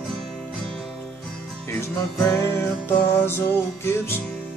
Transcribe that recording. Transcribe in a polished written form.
Here's my grandpa's old Gibson.